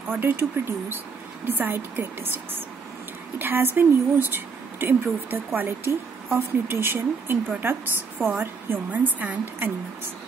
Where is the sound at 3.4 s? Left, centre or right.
Right.